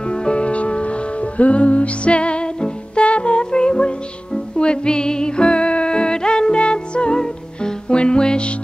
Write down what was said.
Who said that every wish would be heard and answered when wished?